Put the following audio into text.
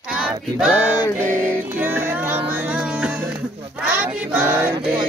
Happy birthday to Happy birthday.